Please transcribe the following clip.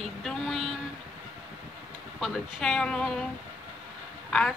Doing for the channel. I